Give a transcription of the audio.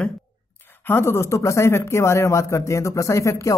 हाँ तो दोस्तों, plus I effect के बारे में बात करते हैं। तो plus I effect क्या